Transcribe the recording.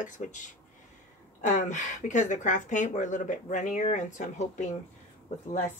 Which, because the craft paint were a little bit runnier, and so I'm hoping with less